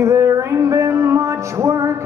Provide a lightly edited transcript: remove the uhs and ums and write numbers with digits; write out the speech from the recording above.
There ain't been much work.